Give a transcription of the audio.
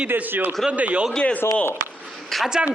되시요. 그런데 여기에서 가장